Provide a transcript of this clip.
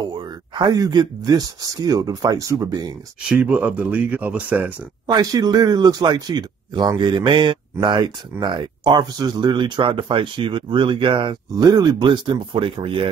How do you get this skill to fight super beings? Shiva of the League of Assassins. Like, she literally looks like Cheetah. Elongated man, night, night. Officers literally tried to fight Shiva. Really, guys? Literally blitzed them before they can react.